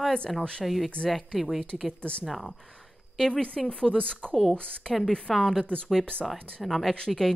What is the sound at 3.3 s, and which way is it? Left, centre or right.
Speech, left.